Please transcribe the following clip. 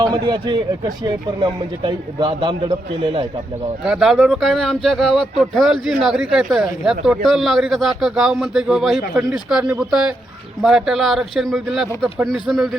गावामध्ये याचे कशी आहे परिणाम, म्हणजे काही दामदडप केलेला आहे का आपल्या गावात? दाळदोड काय नाही, आमच्या गावात टोटल जी नागरिक आहेत, ह्या टोटल नागरिकाचा अख्खं गाव म्हणते की बाबा ही फडणीस कारणीभूत आहे, मराठ्याला आरक्षण मिळू दिलं नाही, फक्त फडणीस मिळू दिलं.